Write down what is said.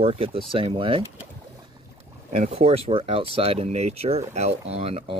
Work it the same way. And of course, we're outside in nature, out on